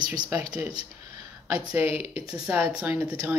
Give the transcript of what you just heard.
Disrespected. I'd say it's a sad sign of the times.